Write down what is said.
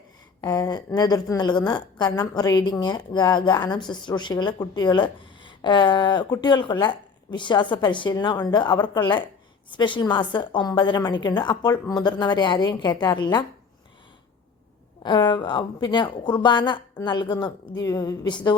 നേതൃത്വം നൽകുന്നത്. കാരണം റീഡിങ്, ഗാനം, ശുശ്രൂഷകൾ, കുട്ടികൾക്കുള്ള വിശ്വാസ പരിശീലനം ഉണ്ട്. അവർക്കുള്ള സ്പെഷ്യൽ മാസ് 9:30 മണിക്കുണ്ട്. അപ്പോൾ മുതിർന്നവരെ ആരെയും കയറ്റാറില്ല. പിന്നെ കുർബാന നൽകുന്നു. വിശുദ്ധ.